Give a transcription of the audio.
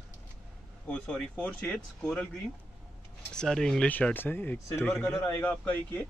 Oh sorry, 4 shades, coral green, सारे English shirts हैं। एक देखेंगे। सिल्वर कलर आएगा आपका एक ये।